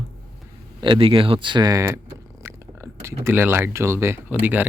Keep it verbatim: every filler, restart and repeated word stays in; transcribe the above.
এদিকে হচ্ছে টিপ দিলে লাইট জ্বলবে, ওদিকে।